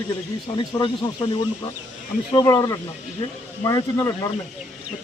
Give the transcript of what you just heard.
केलं की स्थानिक स्वराज्य संस्था निवडणुका आम्ही स्वबळावर लढणार, म्हणजे महायुतीनं लढणार नाही.